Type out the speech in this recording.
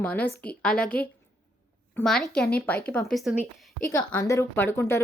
మనోజ్కి అలాగే మాణిక్యాన్ని పైకి పంపిస్తుంది. ఇక అందరూ పడుకుంటారు.